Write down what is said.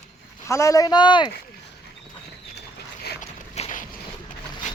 हलायलाही नाही.